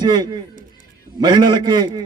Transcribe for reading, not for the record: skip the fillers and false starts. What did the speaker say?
మహిళలకి.